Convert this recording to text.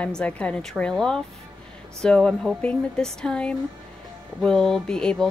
I kind of trail off. So I'm hoping that this time we'll be able